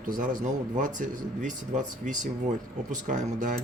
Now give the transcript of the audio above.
То зараз знову 20, 228 вольт. Опускаємо далі.